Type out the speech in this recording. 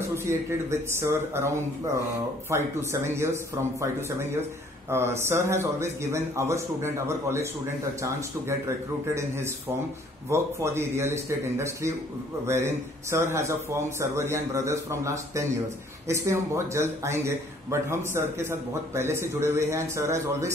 Associated with sir around 5 to 7 years, from 5 to 7 years. Sir has always given our student, our college student, a chance to get recruited in his firm, work for the real estate industry, wherein sir has a firm, Sarvaria and Brothers, from last 10 years. इस पे हम बहुत जल्द आएंगे, but हम sir के साथ बहुत पहले से जुड़े हुए हैं and sir has always